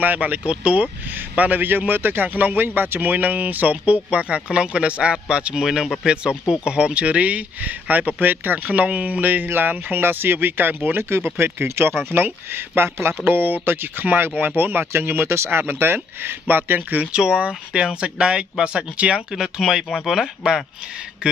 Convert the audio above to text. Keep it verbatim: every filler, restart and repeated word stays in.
ដែរបាទលេខកូដតួបាទនៅយើងមើលទៅខាងក្នុងវិញបាទជាមួយនឹងស្រោមពូកបាទខាងក្នុងក៏នៅស្អាតបាទជាមួយនឹងប្រភេទស្រោមពូកក្រហមឈើរីហើយប្រភេទខាងក្នុងនៃឡាន Honda C R V កៅសិបប្រាំបួននេះគឺប្រភេទគ្រឿងជ័រខាងក្នុងបាទផ្លាស់ប្ដូរទៅជាខ្មៅបងប្អូនបាទអញ្ចឹងយើងមើលទៅស្អាតមែនតើបាទទាំងគ្រឿងជ័រទាំងសាច់ដែកបាទសាច់អញ្ចាំងគឺនៅថ្មីបងប្អូនណាបាទ។